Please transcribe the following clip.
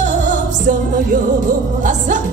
없어요. 아싸!